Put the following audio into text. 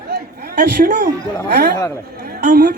আর শোনো। হ্যাঁ? আমার।